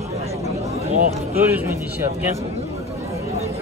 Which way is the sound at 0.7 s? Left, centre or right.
Right.